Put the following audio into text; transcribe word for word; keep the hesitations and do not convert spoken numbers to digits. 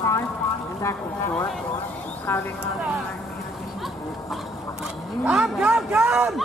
En daar komt voor. Schuiling. Kom, kom, kom!